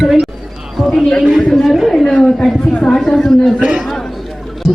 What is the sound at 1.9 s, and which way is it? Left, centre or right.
A man's voice, centre.